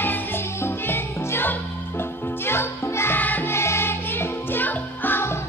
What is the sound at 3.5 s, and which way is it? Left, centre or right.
Music, left.